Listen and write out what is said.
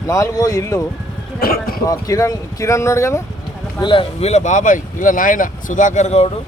నాలుగో ఇల్లు కిరణ్ ఉన్నాడు కదా, వీళ్ళ బాబాయ్, వీళ్ళ నాయన సుధాకర్ గౌడ్.